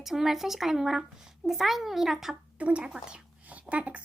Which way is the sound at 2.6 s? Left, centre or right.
Centre.